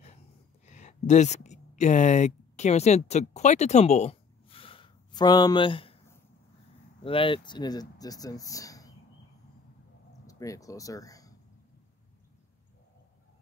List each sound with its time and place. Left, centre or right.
0.7 s speech: left
7.0 s speech: left
10.2 s speech: centre